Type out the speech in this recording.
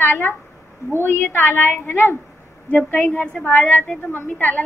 ताला, वो ये ताला है, है ना। जब कहीं घर से बाहर जाते हैं तो मम्मी ताला।